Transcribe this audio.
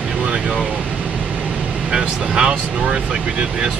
You want to go past the house north like we did yesterday.